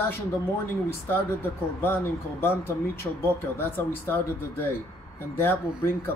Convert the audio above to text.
In the morning we started the Korban in Korban Tamid Shel Boker. That's how we started the day. And that will bring